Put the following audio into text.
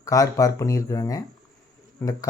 Car park பண்ணியிருக்கிறாங்க. இந்த.